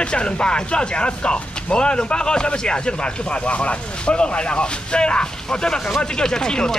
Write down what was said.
食200，最后食较够，无啊，200块啥物食？这200叫大大好来，我讲来啦吼，这啦，哦，这嘛共款，这叫食鸡柳。